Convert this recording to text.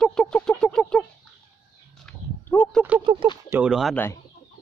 Chui đâu hết rồi.